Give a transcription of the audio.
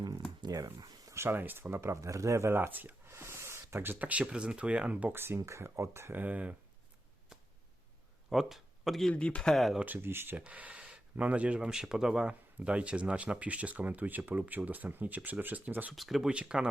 Nie wiem, szaleństwo, naprawdę, rewelacja. Także tak się prezentuje unboxing od Gildii.pl oczywiście. Mam nadzieję, że Wam się podoba. Dajcie znać, napiszcie, skomentujcie, polubcie, udostępnijcie. Przede wszystkim zasubskrybujcie kanał.